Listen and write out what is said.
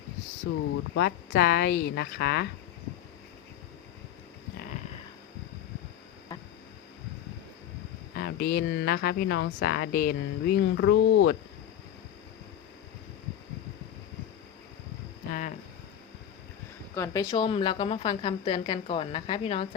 สูตรวัดใจนะคะ เด่นนะคะพี่น้องสาเด่นวิ่งรูด ก่อนไปชมเราก็มาฟังคำเตือนกันก่อนนะคะพี่น้อง